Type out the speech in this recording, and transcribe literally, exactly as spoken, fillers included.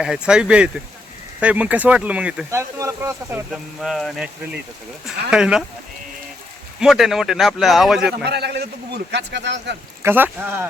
आहेत साहेब आहे इथे. साहेब, मग कसं वाटलं मग इथे? साहेब, तुम्हाला प्रवास कसा वाटला? एकदम नॅचरली इथं सगळं. आहे ना? आणि मोठे ना, मोठे ना, आपला आवाज येत नाही. मरायला लागले तर तू बोलू काच काच आवाज काढ. कसा? हा.